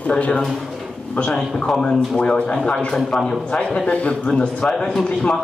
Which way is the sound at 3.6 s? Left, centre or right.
Left.